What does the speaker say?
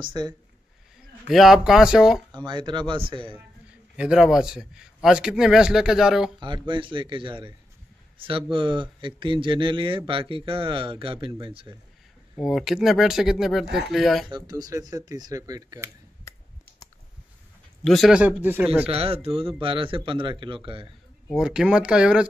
नमस्ते। भैया आप कहाँ से हो? हम हैदराबाद से है। हैदराबाद से। आज कितनी भैंस लेके जा रहे हो? 8 भैंस लेके जा रहे हैं। सब एक 3 जनेली है, बाकी का गाभिन भैंस है। और कितने पेट से कितने पेट तक लिया है? सब दूसरे से तीसरे पेट का है। दूसरे से तीसरे पेट। तीसरा दूध 12 से 15 किलो का है। और कीमत का एवरेज?